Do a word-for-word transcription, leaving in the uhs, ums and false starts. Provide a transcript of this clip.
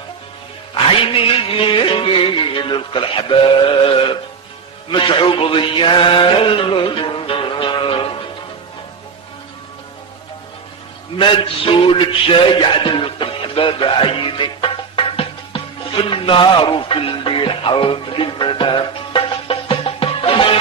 عيني للقى الحباب متعوب ضيال، ما تزول تشايع للقى الحباب عيني في النار وفي الليل حرم للمنام.